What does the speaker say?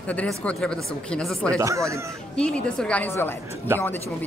Da dress code treba da se ukine za sledeću godinu. Ili da se organizuje leti. I onda ćemo biti.